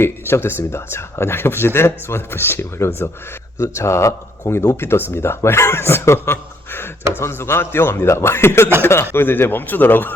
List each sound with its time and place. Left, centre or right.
0.0 s speech: left